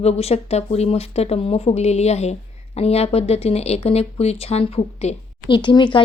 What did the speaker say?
बघू शकता, पुरी मस्त टम्म फुगलेली आहे आणि या पद्धतीने एकन एक पुरी छान फुगते. इथे मी काय.